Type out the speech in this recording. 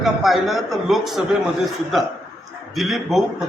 का पाहिलं तर लोकसभेमध्ये सुद्धा दिलीप भाऊ.